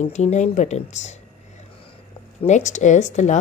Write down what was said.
99 buttons. Next is the last.